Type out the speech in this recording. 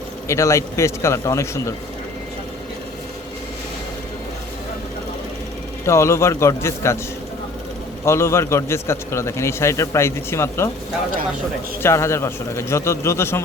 এটা light paste কালারটা অনেক সুন্দর। এটা all over gorgeous কাজ, all over gorgeous কাজ করা। দেখেন, এই শাড়িটার প্রাইস দিচ্ছি মাত্র 4500 টাকা। 4500 টাকা। যত দ্রুত সম্ভব।